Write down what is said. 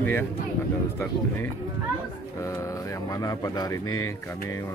Ini ya, ada Ustadz ini, yang mana pada hari ini kami.